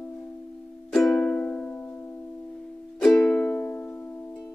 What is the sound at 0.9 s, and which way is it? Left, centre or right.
Music, centre.